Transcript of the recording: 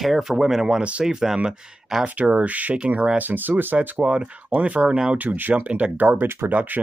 Care for women and want to save them after shaking her ass in Suicide Squad, only for her now to jump into garbage production.